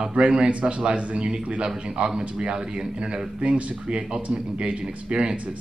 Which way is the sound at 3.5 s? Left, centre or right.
Right.